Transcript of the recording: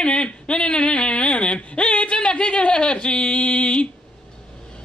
It's a Mexican Pepsi.